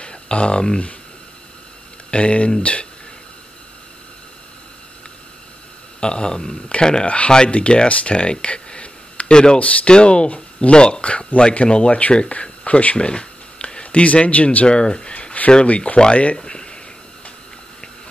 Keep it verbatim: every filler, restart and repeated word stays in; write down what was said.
Um, and um, kind of hide the gas tank. It'll still look like an electric Cushman. These engines are fairly quiet.